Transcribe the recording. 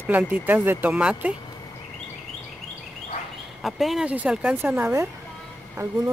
Plantitas de tomate. Apenas si se alcanzan a ver algunos.